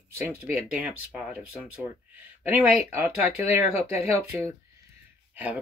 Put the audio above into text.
Seems to be a damp spot of some sort. But anyway, I'll talk to you later. I hope that helps you. Have a